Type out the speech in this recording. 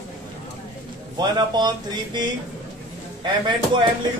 1/3 P, M N को M लिख।